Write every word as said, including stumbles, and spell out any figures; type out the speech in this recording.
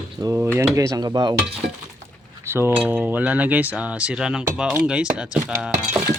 So yan guys ang kabaong. So wala na guys, ah, sira ng kabaong guys, at saka.